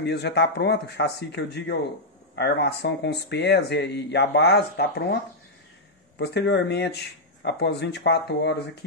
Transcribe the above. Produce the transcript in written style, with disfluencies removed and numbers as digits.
Mesa já está pronta, o chassi que eu digo é a armação com os pés e a base está pronta. Posteriormente, após 24 horas aqui,